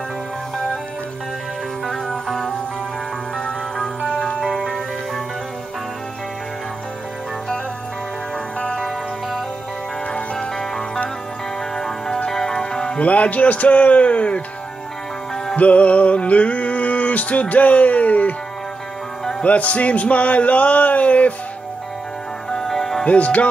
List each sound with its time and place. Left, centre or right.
1.9 s music: centre
4.4 s music: centre
11.7 s music: centre
13.0 s music: left
15.5 s music: left
19.4 s music: left
22.5 s music: centre
23.0 s music: left